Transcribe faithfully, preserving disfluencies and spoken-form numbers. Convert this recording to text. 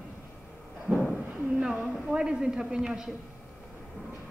No. What is entrepreneurship?